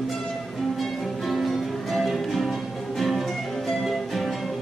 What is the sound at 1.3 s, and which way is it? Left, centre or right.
Music, centre.